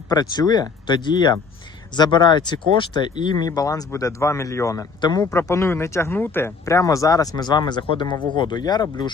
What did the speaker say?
Працює, тоді я забираю ці кошти, і мій баланс буде 2 мільйони. Тому пропоную не тягнути. Прямо зараз ми з вами заходимо в угоду. Я роблю.